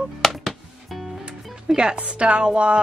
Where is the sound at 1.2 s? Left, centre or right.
Right.